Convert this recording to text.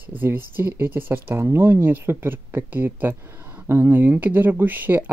Завести эти сорта. Но не супер какие-то новинки дорогущие,